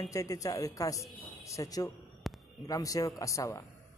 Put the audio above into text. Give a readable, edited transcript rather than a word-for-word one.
पंचायतीचा विकास सचिव ग्रामसेवक असावा.